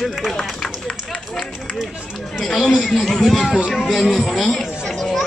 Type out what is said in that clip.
Και καλούμε και την Αντιδήμαρχο για μια φορά.